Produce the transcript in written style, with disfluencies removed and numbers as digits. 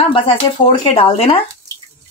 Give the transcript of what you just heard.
बस ऐसे फोड़ के डाल देना।